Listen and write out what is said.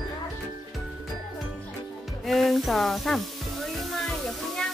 หนึ่งสองสาม เฮ้ยไม่อย่าเพิ่งย่าง